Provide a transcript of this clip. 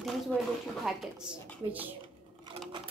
These were the two packets which